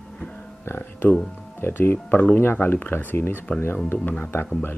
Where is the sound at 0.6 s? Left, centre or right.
Left.